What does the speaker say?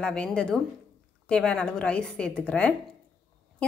நல்லா வெந்ததும் தேவையான அளவு ரைஸ் சேர்த்துக்கிறேன்.